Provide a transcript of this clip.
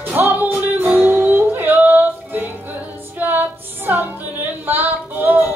Come on and move your fingers, drop something in my bowl.